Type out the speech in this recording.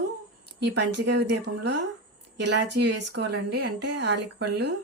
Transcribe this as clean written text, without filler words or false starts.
ఈ పంచగవ్య దీపంలో ఇలాచీ వేసుకోవాలండి, అంటే ఆలిక పళ్ళు.